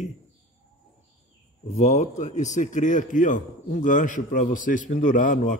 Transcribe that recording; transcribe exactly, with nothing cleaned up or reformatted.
Volta e você cria aqui, ó, um gancho para vocês pendurar no